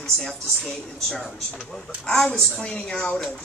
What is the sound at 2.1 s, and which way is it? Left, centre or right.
A woman's voice, centre.